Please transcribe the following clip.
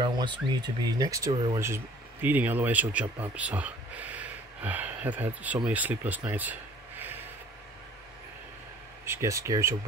Wants me to be next to her when she's feeding, otherwise she'll jump up. So I've had so many sleepless nights. She gets scared, she'll